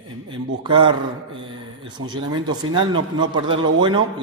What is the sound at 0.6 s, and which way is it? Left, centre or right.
Speech, centre.